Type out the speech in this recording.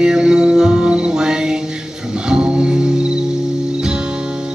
Am a long way from home.